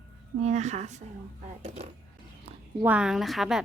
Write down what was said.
นี่นะคะ ใส่ลงไป วางนะคะแบบ